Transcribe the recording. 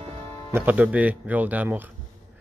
Наподобие Viole d'Amour.